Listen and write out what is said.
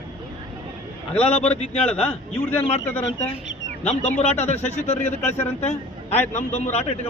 ಹಗಲೆಲ್ಲ ಬರುತ್ತೆ ಇದ್ನ ಹೇಳದ. ಇವ್ರದ್ದೇನು ಮಾಡ್ತಾ ಇದಾರಂತೆ? ನಮ್ಮ ದೊಂಬರಾಟ ಆದ್ರೆ ಶಶಿ ತರೂರಿಗೆ ಎದಕ್ಕೆ ಕಳ್ಸ್ಯಾರಂತೆ? ಆಯ್ತು, ನಮ್ಮ ದೊಂಬರಾಟ ಇಟ್ಕೊಂಡ್.